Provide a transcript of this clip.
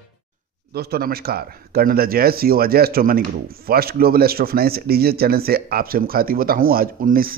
दोस्तों नमस्कार, colonel Ajay, CEO Ajay astro money Guru, first global astro finance digital channel से आपसे मुखातिब होता हूं। आज 19